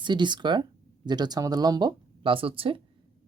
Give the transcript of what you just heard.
CD square, যেটা হচ্ছে আমাদের লম্ব, প্লাস হচ্ছে।